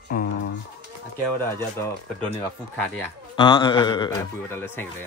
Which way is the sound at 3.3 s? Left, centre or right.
Centre.